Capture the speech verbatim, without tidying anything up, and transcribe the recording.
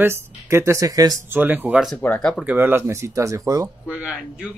¿Qué T C Gs suelen jugarse por acá? Porque veo las mesitas de juego. Juegan Yugi.